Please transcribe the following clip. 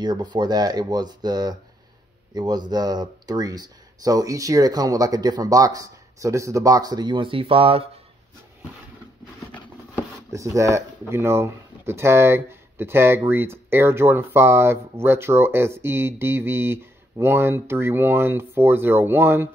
Year before that, it was the threes. So each year they come with like a different box. So this is the box of the UNC 5. This is that, you know, the tag. The tag reads Air Jordan 5 Retro SE DV131401.